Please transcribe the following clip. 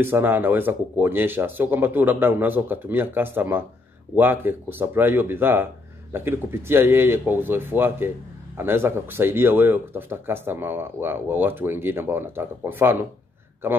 Sana anaweza kukuonyesha, sio kwamba tu labda unaweza ukatumia customer wake kusupply hiyo bidhaa, lakini kupitia yeye kwa uzoefu wake anaweza akakusaidia wewe kutafuta customer wa watu wengine ambao wanataka. Kwa mfano kama